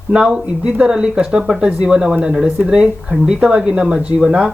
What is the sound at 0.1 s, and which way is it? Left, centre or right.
Speech, centre.